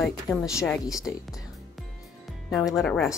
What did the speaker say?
Like in the shaggy state. Now we let it rest.